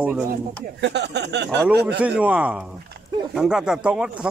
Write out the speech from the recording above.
Lalu bisi nyua. Angkat ta tongot.